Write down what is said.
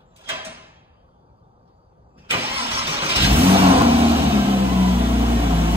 (no speech)